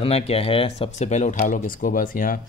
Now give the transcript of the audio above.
करना क्या है, सबसे पहले उठा लो किसको, बस यहाँ।